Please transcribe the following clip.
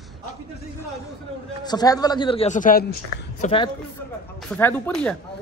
आप इधर से इधर आ जाओ, उसने उड़ जाना। सफेद वाला किधर गया? सफेद, सफेद, सफेद ऊपर ही है।